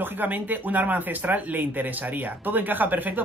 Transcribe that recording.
Lógicamente, un arma ancestral le interesaría. Todo encaja perfecto.